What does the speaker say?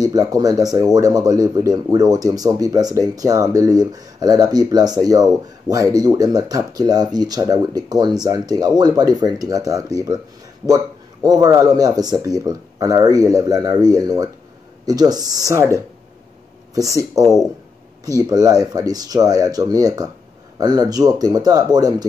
People a comment and say, oh, them a go live with him without him. Some people a say they can't believe. A lot of people a say, yo, why the youth them not top killer of each other with the guns and thing. A whole heap of different thing I talk, people. But overall, what me have to say, people, on a real level and a real note, it's just sad to see how people life are destroyed at Jamaica. And no joke thing, I talk about them thing.